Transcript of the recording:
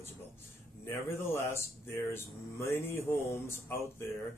Nevertheless, there's many homes out there.